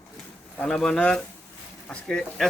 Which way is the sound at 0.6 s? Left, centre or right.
Centre.